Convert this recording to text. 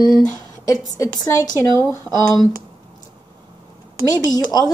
It's like, you know, maybe you all